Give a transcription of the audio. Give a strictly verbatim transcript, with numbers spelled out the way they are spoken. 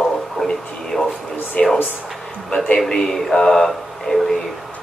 Committee of Museums, but every uh, every.